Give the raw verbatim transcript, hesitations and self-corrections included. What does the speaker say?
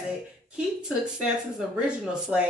Keith took Santa's original sleigh.